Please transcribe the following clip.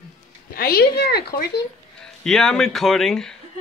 Are you even recording? Yeah, I'm recording.